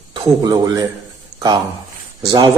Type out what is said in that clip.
Thuk lo leh kang zau.